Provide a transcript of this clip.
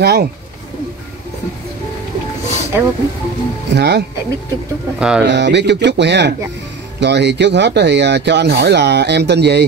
Không? Em không biết. Hả? Em biết chút chút rồi. À, biết chút chút rồi ha. Dạ. Rồi thì trước hết thì cho anh hỏi là em tên gì?